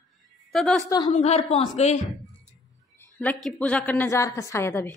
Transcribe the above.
तो दोस्तों हम घर पहुंच गए। लक्की पूजा करने जा रखा शायद अभी।